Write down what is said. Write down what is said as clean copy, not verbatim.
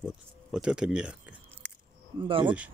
Вот это мягкое. Да, Видишь?